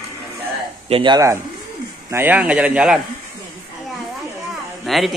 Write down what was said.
Jalan-jalan. Naya nggak jalan-jalan? Naya.